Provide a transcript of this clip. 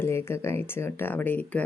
ഇലയൊക്കെ കഴിച്ചിട്ട് അവിടെ ഇരിക്കുക.